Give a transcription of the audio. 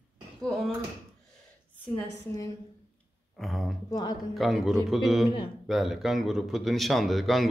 Bu onun sinəsinin Aha. Bu adı Qan qrupudur. Bilmirəm. Bəli, qan qrupudur, nişandır. Qan.